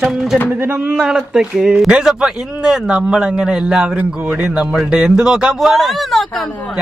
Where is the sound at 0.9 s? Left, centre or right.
Centre.